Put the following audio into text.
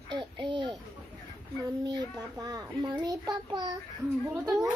Eh, eh. Mami, papa, mami, papa. Bulutan mo.